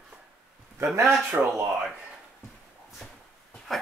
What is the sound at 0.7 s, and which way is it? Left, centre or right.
Speech, right.